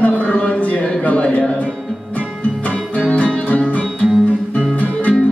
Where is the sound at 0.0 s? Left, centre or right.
Left.